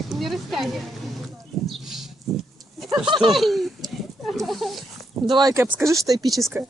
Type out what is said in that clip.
Не растягивай. Что? Давай, Кэп, скажи, что эпическое.